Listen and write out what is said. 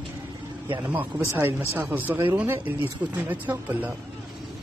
يعني ماكو بس هاي المسافة الصغيرونة اللي تفوت من عندها الطلاب.